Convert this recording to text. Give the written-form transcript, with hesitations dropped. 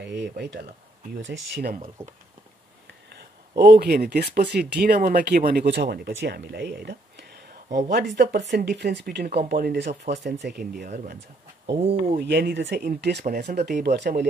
है त। ल, यो चाहिँ सी नम्बरको भयो। ओके, अनि त्यसपछि डी नम्बरमा के भनेको छ भनेपछि हामीलाई, होइन, what is the percent difference between compound interest of first and second year भन्छ। ओ, यहाँनिर चाहिँ इन्ट्रेस्ट भनेको छ नि त, त्यही भएर चाहिँ मैले।